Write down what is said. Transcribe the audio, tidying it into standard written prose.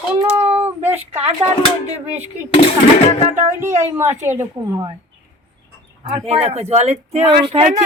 কোনো বেশ কাদার মধ্যে বেশ কিছু কাদা কাদা হইলে এই মাছ এরকম হয়। আর এই দেখো জলের থেকে উঠাইছি।